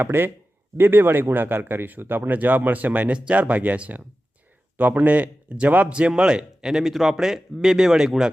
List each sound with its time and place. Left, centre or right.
0.0 s a man's voice: right; by 8.3 s centre